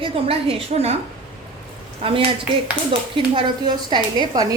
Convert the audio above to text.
তোমরা হেসো না, আমি আজকে একটু দক্ষিণ ভারতীয় স্টাইলে পনির।